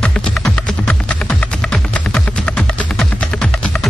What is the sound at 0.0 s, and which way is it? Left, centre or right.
Music, left.